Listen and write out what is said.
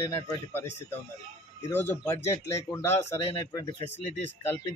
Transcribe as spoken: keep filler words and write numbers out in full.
లేనటువంటి పరిస్థితి ఉన్నది. ఈరోజు బడ్జెట్ లేకుండా సరైనటువంటి ఫెసిలిటీస్ కల్పించ.